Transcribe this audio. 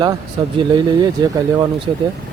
સબ્જી લઈ લઈએ જે કાંઈ લેવાનું છે તે.